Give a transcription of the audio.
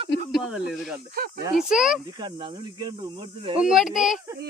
ചുമ്മാതല്ലേ ഇത് കണ്ട്. ഇസു. കണ്ണാന്ന് വിളിക്കണ്ട്, ഉമ്മ എടുത്ത്. ഉമ്മ എടുത്തേ.